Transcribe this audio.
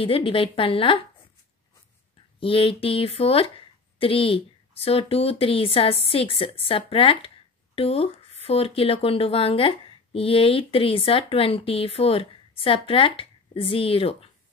இது டிவைட் பண்ணலாம். 84 3. So 2 3 are 6, subtract 2 4 கீழே கொண்டு வாங்க. 8 3 are 24, subtract 0.